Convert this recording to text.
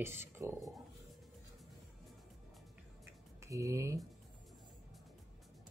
Let's go. Oke.